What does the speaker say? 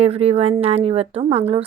Everyone, ನಾನಿವತ್ತು ಮಂಗಳೂರು.